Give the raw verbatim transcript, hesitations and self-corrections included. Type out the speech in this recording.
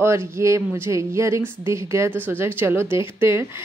और ये मुझे इयररिंग्स दिख गए तो सोचा चलो देखते हैं।